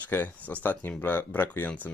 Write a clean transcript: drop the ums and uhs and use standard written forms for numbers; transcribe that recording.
Z ostatnim brakującym.